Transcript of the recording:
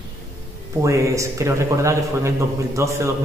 Pues creo recordar que fue en el 2012-2013.